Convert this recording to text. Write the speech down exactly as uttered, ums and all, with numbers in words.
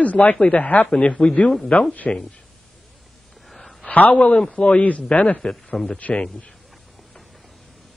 Is likely to happen if we do, don't change? How will employees benefit from the change?